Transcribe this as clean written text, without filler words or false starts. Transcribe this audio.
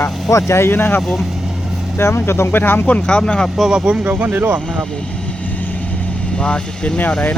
พอใจอยู่นะครับผม แต่มันก็ต้องไปถามคนขับนะครับ เพราะว่าผมกับคนได้ลองนะครับผม ว่าสิเป็นแนวใดนะ